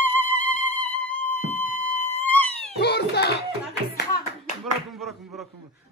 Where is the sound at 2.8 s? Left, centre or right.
Left.